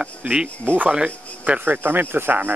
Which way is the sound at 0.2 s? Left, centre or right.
Right.